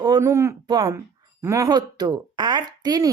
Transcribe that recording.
অনুপম মহত্ব, আর তিনি।